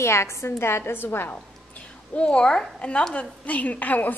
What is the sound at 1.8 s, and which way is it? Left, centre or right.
A woman's voice, centre.